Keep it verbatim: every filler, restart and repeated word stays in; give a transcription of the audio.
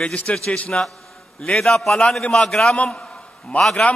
Register చేసినా, లేదా పలానిది మా గ్రామం, మా గ్రామం.